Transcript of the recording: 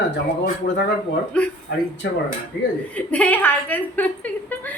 জামা কাপড় পরে থাকার পর আর ইচ্ছা করে না, ঠিক আছে? এই হালকা।